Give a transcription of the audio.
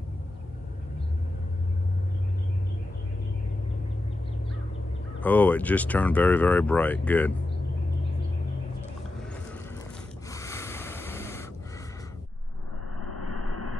Oh, it just turned very, very bright. Good.